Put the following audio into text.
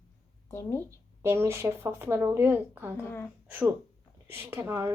Demir. Demir şeffaflar oluyor ya kanka. Ha. Şu kenarları.